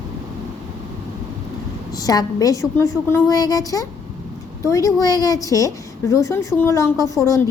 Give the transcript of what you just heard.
শাক বেশ শুকনো শুকনো হয়ে গেছে, তৈরি হয়ে গেছে রসুন শুকনো লঙ্কা ফোড়ন।